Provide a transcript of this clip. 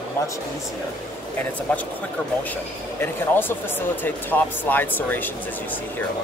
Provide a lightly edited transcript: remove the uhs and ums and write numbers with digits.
Much easier, and it's a much quicker motion. And it can also facilitate top slide serrations, as you see here.